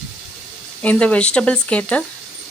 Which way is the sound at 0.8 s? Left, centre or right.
Centre.